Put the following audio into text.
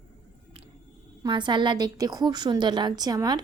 মাশাআল্লাহ, দেখতে খুব সুন্দর লাগছে আমার।